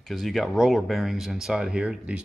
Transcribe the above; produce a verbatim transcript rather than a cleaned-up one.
'Cause you got roller bearings inside here. These